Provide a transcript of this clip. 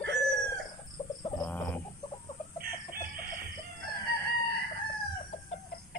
Yan.